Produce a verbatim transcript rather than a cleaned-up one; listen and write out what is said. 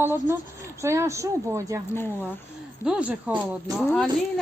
Холодно, що я шубу одягнула. Дуже холодно. А Ліля.